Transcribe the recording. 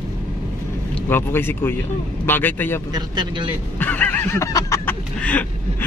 Gwapo kay si Kuya. Bagay tayo ba? Terter galit.